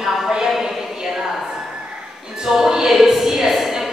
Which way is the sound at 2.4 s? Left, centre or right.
Centre.